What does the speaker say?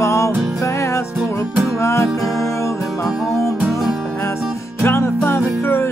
Falling fast for a blue-eyed girl in my homeroom class, trying to find the courage.